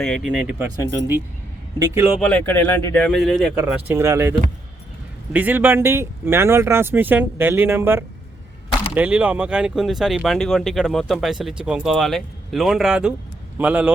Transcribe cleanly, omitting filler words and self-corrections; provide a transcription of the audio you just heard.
80-90% ఉంది. డిక్కీ లోపల ఎక్కడ ఎలాంటి డ్యామేజ్ లేదు, ఎక్కడ రస్టింగ్ రాలేదు. డీజిల్ బండి, manual transmission, Delhi number, ఢిల్లీలో అమ్మకానికి ఉంది సార్. ఈ బండి కొంటే ఇక్కడ మొత్తం పైసలు ఇచ్చి కొనుక్కోవాలి. లోన్ రాదు. మళ్ళీ లోన్.